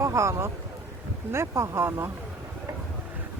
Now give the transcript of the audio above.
Погано. Непогано.